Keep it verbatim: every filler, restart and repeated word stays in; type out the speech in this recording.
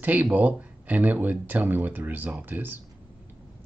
Table, and it would tell me what the result is.